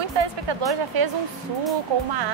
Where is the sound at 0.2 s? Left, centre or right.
Right.